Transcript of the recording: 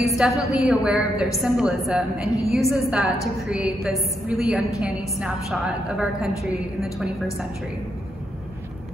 He's definitely aware of their symbolism, and he uses that to create this really uncanny snapshot of our country in the 21st century.